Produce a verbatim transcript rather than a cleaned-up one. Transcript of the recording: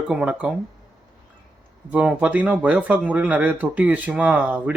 வணக்கம். இப்போ பார்த்தீங்கன்னா பயோஃப்ளாக் முறையில் நிறைய தொட்டி விஷயமா வீடியோ.